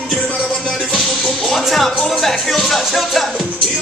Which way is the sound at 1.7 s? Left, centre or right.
Centre.